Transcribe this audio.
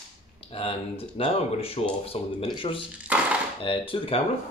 And now I'm going to show off some of the miniatures to the camera.